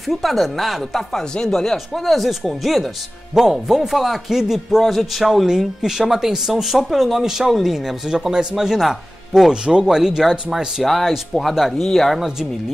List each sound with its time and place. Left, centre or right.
0.0 s speech: centre
9.5 s speech: centre
10.8 s speech: centre